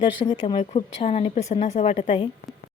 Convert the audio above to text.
दर्शन घेतल्यामुळे खूप छान आणि प्रसन्न असं वाटत आहे.